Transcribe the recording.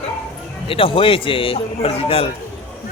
এটা হয়েছে অরিজিনাল।